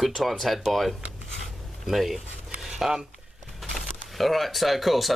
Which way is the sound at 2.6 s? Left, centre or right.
Centre.